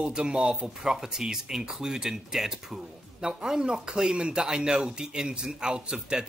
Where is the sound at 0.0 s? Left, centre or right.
Right.